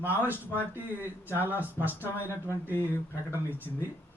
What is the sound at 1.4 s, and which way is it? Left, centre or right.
Speech, right.